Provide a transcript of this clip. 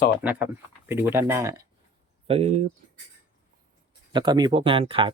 สอดนะครับ ไปดูด้านหน้า ปึ๊บ แล้วก็มีพวกงานขา